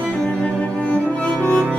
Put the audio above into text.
(no speech)